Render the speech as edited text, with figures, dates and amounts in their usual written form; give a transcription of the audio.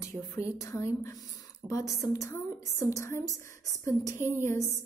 Your free time, but sometimes spontaneous.